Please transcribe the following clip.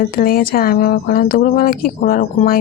লেগেছে। আর আমি আবার করলাম দুপুরবেলা কী করবো, আর ঘুমাই।